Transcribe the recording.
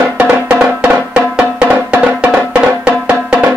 (no speech)